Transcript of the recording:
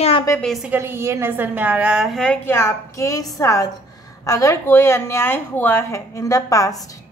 यहाँ पे बेसिकली ये नज़र में आ रहा है कि आपके साथ अगर कोई अन्याय हुआ है in the past.